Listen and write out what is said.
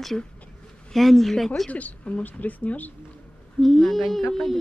Я не хочу. Хочешь? А может, рискнешь? На огонька пойдешь?